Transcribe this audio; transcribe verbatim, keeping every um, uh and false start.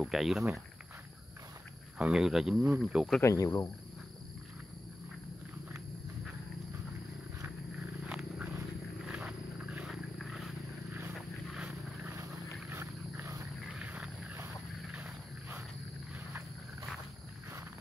Chuột chạy dữ lắm nha. Hầu như là dính chuột rất là nhiều luôn.